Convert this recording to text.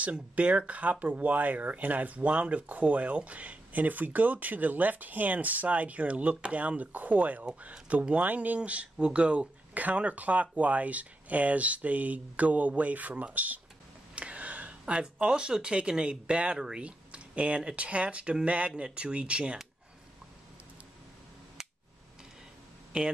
Some bare copper wire, and I've wound a coil. And if we go to the left-hand side here and look down the coil, the windings will go counterclockwise as they go away from us. I've also taken a battery and attached a magnet to each end. And